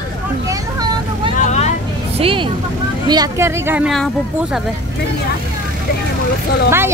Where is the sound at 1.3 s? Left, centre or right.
Left.